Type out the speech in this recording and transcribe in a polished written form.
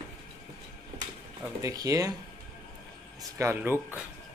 अब देखिए इसका लुक।